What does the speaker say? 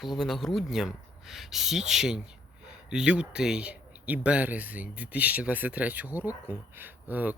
Половина грудня, січень, лютий і березень 2023 року.